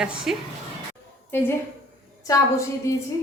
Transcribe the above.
আসছি। এই যে চা বসিয়ে দিয়েছি।